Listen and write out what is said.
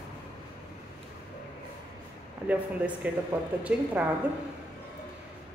Ali ao fundo à esquerda, a porta de entrada.